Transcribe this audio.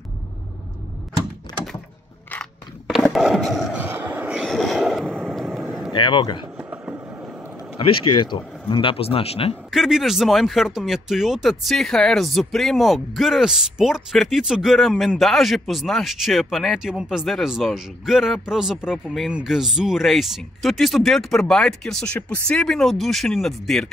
Evo ga. A veš, kje je to? Menda poznaš, ne? Kar vidiš za mojim hrbtom je Toyota C-HR z opremo GR Sport. Kratico GR menda že poznaš, če jo pa ne, ti jo bom pa zdaj razložil. GR pravzaprav pomeni Gazoo Racing. To je tisto dirk per bajt, kjer so še posebej navdušeni nad dirkami.